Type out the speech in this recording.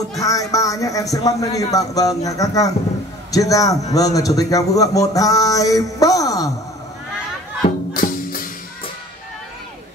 1, 2, 3 nhé, em sẽ bắt nó nhịp ạ. Vâng, các chuyên gia, vâng, chủ tịch Cao Vũ ạ. 1, 2, 3.